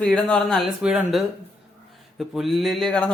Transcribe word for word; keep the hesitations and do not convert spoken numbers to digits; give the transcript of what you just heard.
സ്പീഡെന്ന് പറഞ്ഞാൽ നല്ല സ്പീഡുണ്ട്. ഇത് പുല്ലിൽ കിടന്ന്.